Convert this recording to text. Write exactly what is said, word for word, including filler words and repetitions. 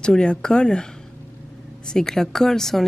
Pistolet à colle, c'est que la colle s'enlève.